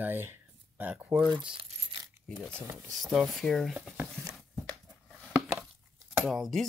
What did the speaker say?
Guy backwards. You got some of the stuff here. Well, these